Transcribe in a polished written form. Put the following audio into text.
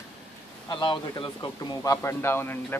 Allow the telescope to move up and down and left.